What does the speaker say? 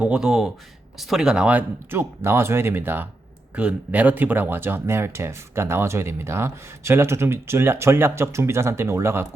보고도 스토리가 쭉 나와줘야 됩니다. 그 내러티브라고 하죠. 내러티브가 나와줘야 됩니다. 전략적 준비 자산 때문에 올라갔고.